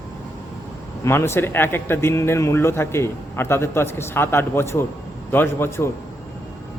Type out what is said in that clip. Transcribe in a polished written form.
মানুষের এক একটা দিনের মূল্য থাকে, আর তাদের তো আজকে 7-8 বছর, 10 বছর।